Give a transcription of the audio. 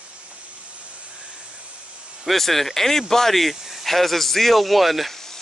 Listen, if anybody has a ZL1